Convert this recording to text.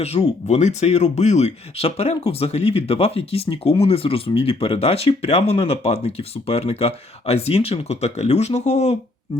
Кажу, вони це і робили. Шапаренко взагалі віддавав якісь нікому незрозумілі передачі прямо на нападників суперника, а Зінченко та Калюжного.